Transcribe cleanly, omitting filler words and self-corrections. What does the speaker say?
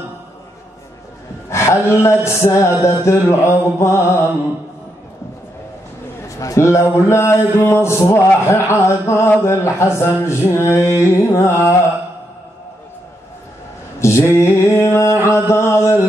حلت سادة العربان، لولا مصباح عذاب الحسن جينا عدار.